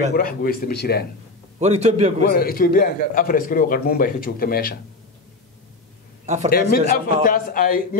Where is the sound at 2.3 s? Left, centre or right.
Left.